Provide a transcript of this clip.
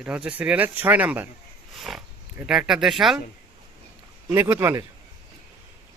এটা হচ্ছে সিরিয়ালের 6 নাম্বার। এটা একটা দেশাল, নিখুঁত মানের।